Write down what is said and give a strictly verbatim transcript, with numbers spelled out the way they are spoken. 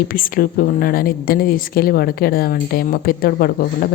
Sleepy ఉన్నాడని ఇద్దరిని తీసుకెళ్ళి పడుకెడదామంటే మా పెద్దోడు పడుకోకుండా.